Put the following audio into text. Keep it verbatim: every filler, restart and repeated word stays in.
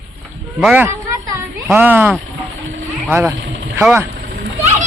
बघा. हा, आला, खावा.